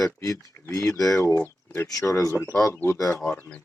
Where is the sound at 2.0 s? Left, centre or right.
Left.